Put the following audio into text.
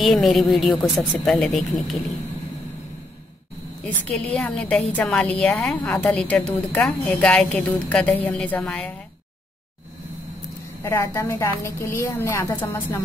ये मेरी वीडियो को सबसे पहले देखने के लिए। इसके लिए हमने दही जमा लिया है, आधा लीटर दूध का, ये गाय के दूध का दही हमने जमाया है। रायता में डालने के लिए हमने आधा चम्मच नमक।